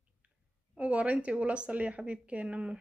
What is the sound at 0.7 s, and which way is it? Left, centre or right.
Speech, right.